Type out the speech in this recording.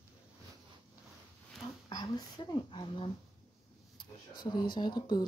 Oh, I was sitting on them. So these are the booties.